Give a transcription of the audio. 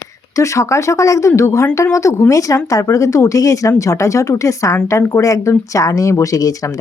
তো সকাল সকাল একদম 2 ঘন্টার মতো ঘুমিয়েছিলাম, তারপরে কিন্তু উঠে গিয়েছিলাম, ঝটাঝট উঠে স্নান টান করে একদম চা নিয়ে বসে গিয়েছিলাম।